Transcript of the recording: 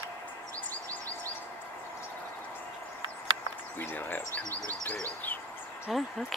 We now have two red tails. Oh, okay.